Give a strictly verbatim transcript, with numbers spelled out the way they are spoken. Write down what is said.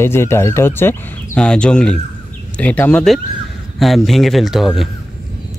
এই যে এটা এটা হচ্ছে জংলি, তো এটা আমাদের ভেঙে ফেলতে হবে।